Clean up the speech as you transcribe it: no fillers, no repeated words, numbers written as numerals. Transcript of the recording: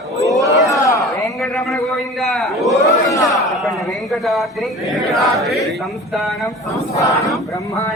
వెంకటరమణ గోవింద. చెప్పండి. వెంకటాద్రి సంస్థానం బ్రహ్మ.